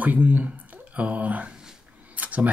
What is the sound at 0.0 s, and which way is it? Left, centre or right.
Speech, right.